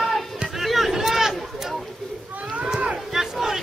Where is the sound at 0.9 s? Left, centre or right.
Centre.